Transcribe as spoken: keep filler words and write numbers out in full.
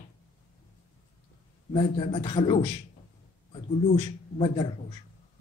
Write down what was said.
ما ما تخلعوش، ما تقولوش وما تدرحوش.